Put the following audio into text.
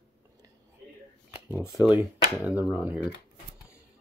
Little Philly to end the run here.